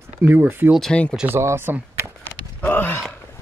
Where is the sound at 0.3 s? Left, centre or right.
Right.